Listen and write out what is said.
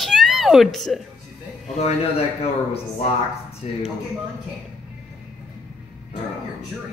Cute! Although I know that color was locked to Pokemon Camp. During your journey.